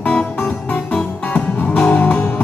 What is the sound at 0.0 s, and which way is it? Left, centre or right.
Music, left.